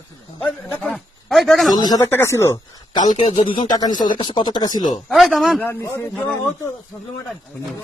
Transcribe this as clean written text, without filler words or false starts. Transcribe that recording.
40,000 টাকা ছিল। কালকে যে দুজন টাকা নিছে ওদের কাছে কত টাকা ছিল? এই দামান।